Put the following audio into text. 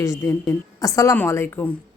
দিন। আসসালামু আলাইকুম।